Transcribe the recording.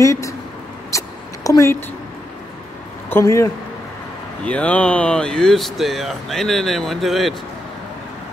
Hit. Kom hit. Kom här. Ja, just det. Ja. Nej, nej, nej, var inte rädd.